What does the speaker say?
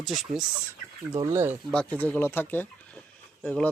25 piece ধরলে বাকি যেগুলো থাকে এগুলো।